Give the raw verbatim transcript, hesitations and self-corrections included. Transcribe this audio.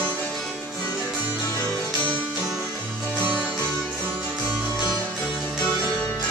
(no speech)